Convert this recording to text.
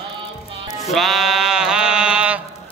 स्वाहा।